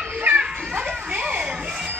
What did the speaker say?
What is this?